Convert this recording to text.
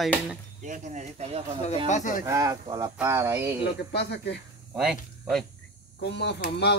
Ahí viene. Sí, es que necesita yo cuando tenga un churrasco a la par ahí. Lo que pasa es que Oye, oye. Como afamado.